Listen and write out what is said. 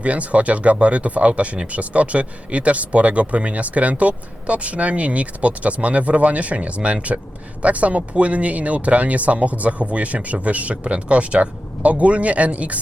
Więc chociaż gabarytów auta się nie przeskoczy i też sporego promienia skrętu, to przynajmniej nikt podczas manewrowania się nie zmęczy. Tak samo płynnie i neutralnie samochód zachowuje się przy wyższych prędkościach. Ogólnie NX.